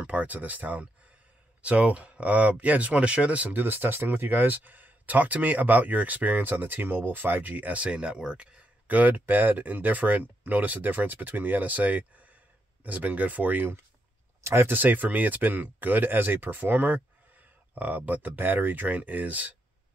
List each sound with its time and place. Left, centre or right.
0.0 s speech: right
3.5 s speech: right
8.8 s speech: right
14.4 s speech: right
14.7 s speech: right